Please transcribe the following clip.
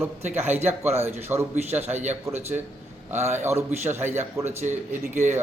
থেকে হাইজ্যাক করা হয়েছে। স্বরূপ বিশ্বাস হাইজ্যাক করেছে, অরূপ বিশ্বাস হাইজ্যাক করেছে, এদিকে।